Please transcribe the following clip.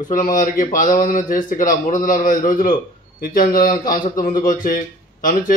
పుష్పలమ్మ గారికి పాదవందనం చేస్తే ఇక్కడ 365 రోజులు నిత్యం జరగాలని కాన్సెప్ట్ ముందుకు వచ్చి తను.